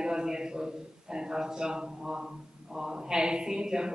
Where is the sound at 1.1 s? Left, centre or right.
Centre.